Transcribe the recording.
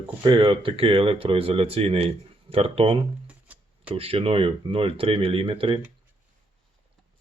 Купив я такий електроізоляційний картон товщиною 0,3 мм.